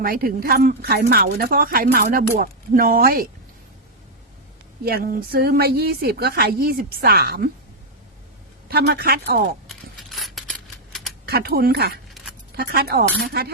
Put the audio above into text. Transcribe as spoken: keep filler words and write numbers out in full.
หมายถึงถ้าขายเหมานะ เพราะว่าขายเหมานะบวกน้อย อย่างซื้อมายี่สิบก็ขายยี่สิบสาม ถ้ามาคัดออก ขาดทุนค่ะ ถ้าคัดออกนะคะ